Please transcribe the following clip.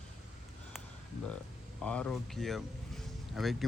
இந்த ஆரோக்கியம் அவைக்கும்.